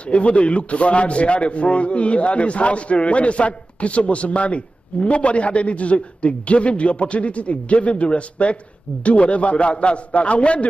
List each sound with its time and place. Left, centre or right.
0.0 s a man's voice: left